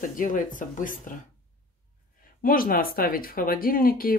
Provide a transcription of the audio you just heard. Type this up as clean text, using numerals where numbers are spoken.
Это делается быстро. Можно оставить в холодильнике.